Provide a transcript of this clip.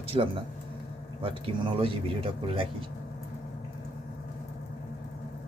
ছিলাম না, বাট কি মনে হলো যে ভিডিওটা করে রাখি।